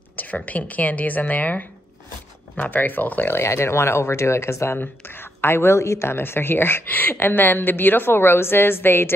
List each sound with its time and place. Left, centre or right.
0.1 s a woman's voice: left